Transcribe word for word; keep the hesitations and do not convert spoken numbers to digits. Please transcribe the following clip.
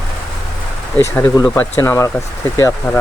এই শাড়িগুলো পাচ্ছেন আমার কাছ থেকে আপনারা।